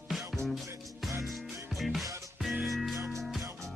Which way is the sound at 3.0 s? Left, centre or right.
Right.